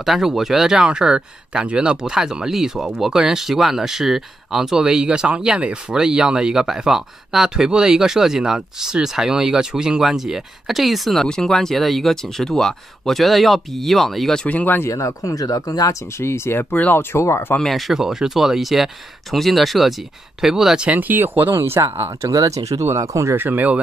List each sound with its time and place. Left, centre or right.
0.0 s speech: centre
11.2 s speech: centre
14.5 s speech: left
14.9 s speech: left
15.9 s speech: left
17.1 s speech: left
17.6 s speech: centre
17.9 s speech: centre
20.8 s speech: right
21.5 s speech: right
23.3 s speech: right